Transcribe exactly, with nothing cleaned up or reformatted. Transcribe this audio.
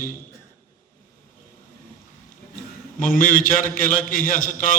मग मी विचार केला की हे असं का?